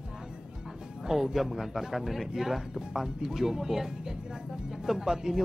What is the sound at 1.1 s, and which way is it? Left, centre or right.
A man's voice, centre.